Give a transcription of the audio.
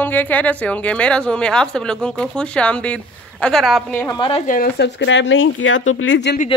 होंगे, खैरियत से होंगे। मेरा ज़ू में आप सब लोगों को खुश आमदीद। अगर आपने हमारा चैनल सब्सक्राइब नहीं किया तो प्लीज़ जल्दी।